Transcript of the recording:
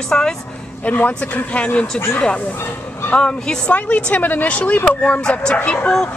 Exercise and wants a companion to do that with. He's slightly timid initially, but warms up to people.